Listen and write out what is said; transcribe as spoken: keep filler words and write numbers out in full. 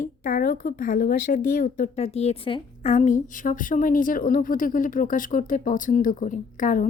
তারাও খুব ভালোবাসা দিয়ে উত্তরটা দিয়েছে। আমি সবসময় নিজের অনুভূতিগুলি প্রকাশ করতে পছন্দ করি, কারণ।